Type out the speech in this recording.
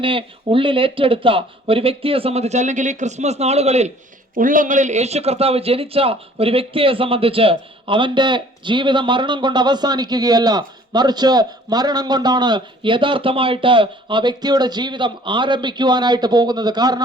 ഉള്ളിൽ ഏറ്റെടുത്ത ഒരു വ്യക്തിയെ സംബന്ധിച്ച്, അല്ലെങ്കിൽ ഈ ക്രിസ്മസ് നാളുകളിൽ ഉള്ളങ്ങളിൽ യേശു കർത്താവ് ജനിച്ച ഒരു വ്യക്തിയെ സംബന്ധിച്ച് അവന്റെ ജീവിതം മരണം കൊണ്ട് അവസാനിക്കുകയല്ല, മറിച്ച് മരണം കൊണ്ടാണ് യഥാർത്ഥമായിട്ട് ആ വ്യക്തിയുടെ ജീവിതം ആരംഭിക്കുവാനായിട്ട് പോകുന്നത്. കാരണം.